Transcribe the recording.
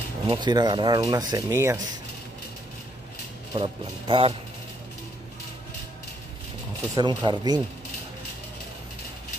Vamos a ir a agarrar unas semillas para plantar. Vamos a hacer un jardín.